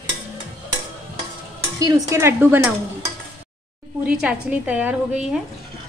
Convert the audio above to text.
फिर उसके लड्डू बनाऊंगी। पूरी चाशनी तैयार हो गई है।